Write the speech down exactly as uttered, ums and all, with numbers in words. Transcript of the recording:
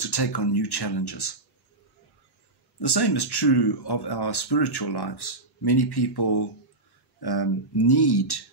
To take on new challenges. The same is true of our spiritual lives. Many people um, need